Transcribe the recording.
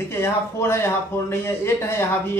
देखिए यहाँ 4 है, यहाँ 4 नहीं है, 8 है, यहाँ भी।